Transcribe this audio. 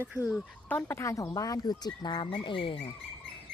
ก็คือต้นประธานของบ้านคือจิกน้ำนั่นเอง